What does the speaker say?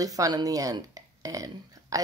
Fun in the end, and I